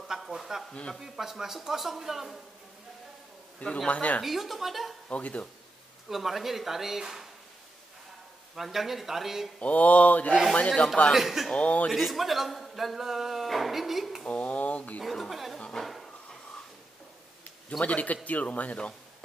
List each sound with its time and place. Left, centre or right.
0.4 s a man's voice: centre
3.5 s a man's voice: left
4.2 s a man's voice: centre
5.1 s a man's voice: left
6.0 s a man's voice: centre
8.5 s a man's voice: centre
9.6 s a man's voice: left
11.1 s a man's voice: centre
11.5 s a man's voice: left
11.9 s a man's voice: centre
14.2 s a sound: left
15.0 s a man's voice: centre
15.7 s drawer open or close: centre
17.6 s a man's voice: left